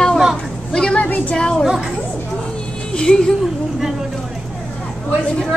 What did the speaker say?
Look at my big tower. Look.